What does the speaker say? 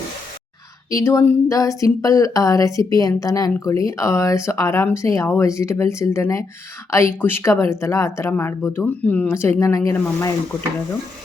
ಇದು ಒಂದು simple recipe ಅಂತಲೇ ಅಂದ್ಕೊಳ್ಳಿ. ಸೊ ಆರಾಮ್ಸೆ ಯಾವ ವೆಜಿಟೇಬಲ್ಸ್ ಇಲ್ದೇ ಈ ಕುಷ್ಕ ಬರುತ್ತಲ್ಲ, ಆ ಥರ ಮಾಡ್ಬೋದು. ಸೊ ಇದನ್ನ ನನಗೆ ನಮ್ಮಮ್ಮ ಹೇಳ್ಕೊಟ್ಟಿರೋದು.